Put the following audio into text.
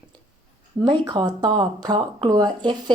ไม่ขอตอบเพราะกลัวเอฟเฟ